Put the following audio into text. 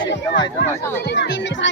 Давай, давай.